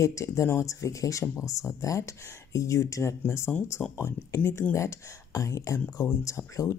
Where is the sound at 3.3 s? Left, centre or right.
Left.